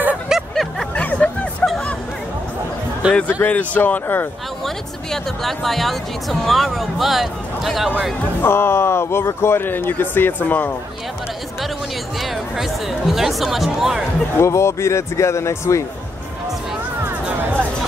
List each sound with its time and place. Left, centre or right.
0.3 s a sound: centre
0.9 s music: left
1.2 s hubbub: left
3.0 s speech: right
3.4 s speech: left
4.6 s speech: centre
8.4 s speech: left
12.2 s speech: centre
14.3 s speech: left
17.0 s music: right